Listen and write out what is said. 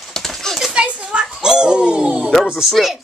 His face is like, Oh, that was a slip.